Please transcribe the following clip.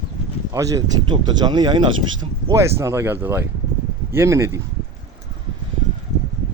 Hacı TikTok'ta canlı yayın açmıştım. O esnada geldi dayı. Yemin edeyim.